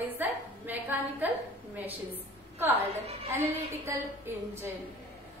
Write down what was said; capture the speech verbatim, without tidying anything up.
Is the mechanical machines called analytical engine.